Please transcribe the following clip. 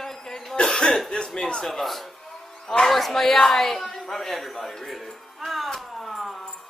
This means Silvana. Always my eye. From everybody, really. Ah.